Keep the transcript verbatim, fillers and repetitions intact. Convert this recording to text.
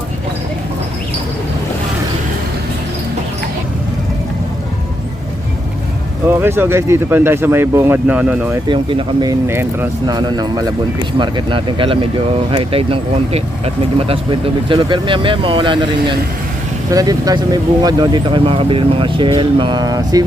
Okay, so guys, dito pa rin tayo sa may bungad na ano, no. Ito yung pinaka main entrance na ano ng Malabon Fish Market natin. Kala medyo high tide ng konti at medyo mataas po yung tubig sa loob. Pero maya maya mawala na rin yan. So nandito tayo sa may bungad, no. Dito kayo makakabili ng mga shell, mga seaweed.